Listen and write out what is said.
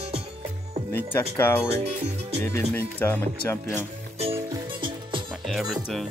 Nita Kawe, baby Nita, my champion, my everything.